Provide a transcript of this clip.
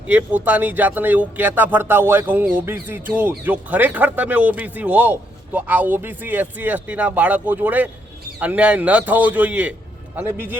એ પોતાની જાતને એવું કહેતા ફરતા હોય કે હું ઓબીસી છું. જો ખરેખર તમે ઓબીસી હો તો આ ઓબીસી, એસસી, એસટીના બાળકો જોડે અન્યાય ન થવો જોઈએ. અને બીજી